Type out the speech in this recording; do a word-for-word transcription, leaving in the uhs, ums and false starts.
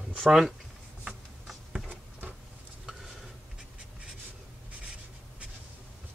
In front.